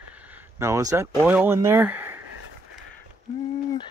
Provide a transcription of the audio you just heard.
Now, is that oil in there?